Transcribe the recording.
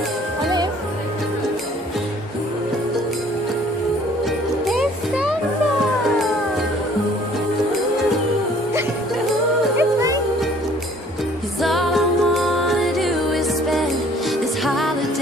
Olive. There's Santa! This way. 'Cause all I wanna do is spend this holiday.